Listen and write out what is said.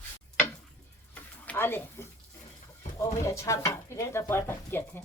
Ali. Ovaya çalkar. Birer de bardak getir.